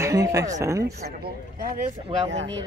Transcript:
75 cents? That is, well, we need.